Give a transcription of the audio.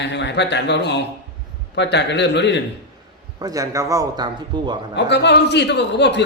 ให้พระอาจารย์เว้าต้องเอา พระอาจารย์ก็เริ่มแล้วนี่เดี๋ยวนี้ พระอาจารย์ก็เว้าตามที่ปู่บอกหั่นนะ เอาก็เว้าจังซี่ ตัวก็เว้าถื